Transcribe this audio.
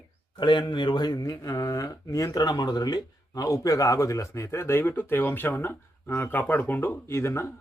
ಕಳೆಯನ್ನು ನಿಯಂತ್ರಣ ಮಾಡೋದ್ರಲ್ಲಿ ಉಪಯೋಗ ಆಗೋದಿಲ್ಲ ಸ್ನೇಹಿತರೆ. ದಯವಿಟ್ಟು ತೇವಾಂಶವನ್ನು ಕಾಪಾಡಿಕೊಂಡು ಇದನ್ನು.